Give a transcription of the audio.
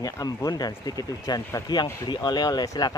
Embun dan sedikit hujan. Bagi yang beli oleh-oleh silakan.